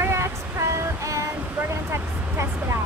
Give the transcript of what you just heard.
X Pro, and we're gonna test it out.